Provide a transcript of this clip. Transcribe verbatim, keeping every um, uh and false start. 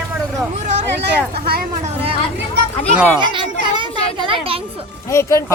ಊರವರೆಲ್ಲ ಸಹಾಯ ಮಾಡವ್ರೆ. ಹಾ. Thanks.